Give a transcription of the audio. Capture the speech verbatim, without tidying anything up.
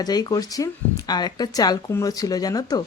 ভাজাই করছি। আর একটা চাল কুমড়ো ছিল জানো তো।